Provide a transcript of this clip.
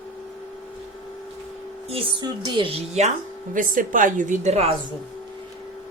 І сюди ж я висипаю відразу.